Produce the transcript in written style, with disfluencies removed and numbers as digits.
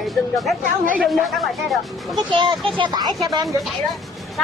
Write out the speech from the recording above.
Dừng được hết, sao không thể dừng được các loại xe được. Cái xe tải, xe ben vừa chạy đó.